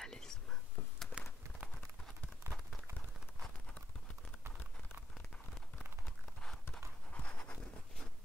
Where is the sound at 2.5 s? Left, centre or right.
Right.